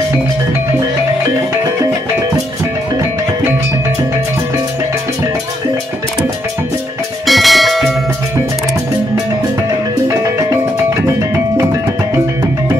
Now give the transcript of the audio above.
(no speech)